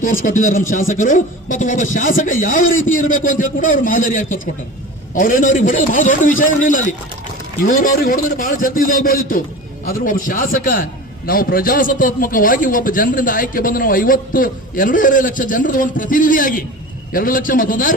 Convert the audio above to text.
ತೋರಿಸ್ಕೊಟ್ಟಿದ್ದಾರೆ ನಮ್ಮ ಶಾಸಕರು. ಮತ್ತು ಒಬ್ಬ ಶಾಸಕ ಯಾವ ರೀತಿ ಇರಬೇಕು ಅಂತ ಹೇಳಿ ಕೂಡ ಅವ್ರು ಮಾದರಿಯಾಗಿ ತೋರಿಸ್ಕೊಟ್ಟಾರೆ. ಅವ್ರೇನೋ ಅವ್ರಿಗೆ ಹೊಡೆಯೋದು ಬಹಳ ದೊಡ್ಡ ವಿಷಯ ಇರಲಿಲ್ಲ ಅಲ್ಲಿ. ಇವರು ಅವ್ರಿಗೆ ಹೊಡೆದ್ರೆ ಬಹಳ ಜಲ್ದಿ ಇದಾಗ್ಬೋದಿತ್ತು. ಆದ್ರೆ ಒಬ್ಬ ಶಾಸಕ, ನಾವು ಪ್ರಜಾಸತ್ತಾತ್ಮಕವಾಗಿ ಒಬ್ಬ ಜನರಿಂದ ಆಯ್ಕೆ ಬಂದು ನಾವು 52.5 ಲಕ್ಷ ಜನರದ ಒಂದು ಪ್ರತಿನಿಧಿಯಾಗಿ, 2 ಲಕ್ಷ ಮತದಾರ.